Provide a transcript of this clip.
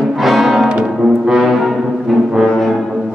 (no speech)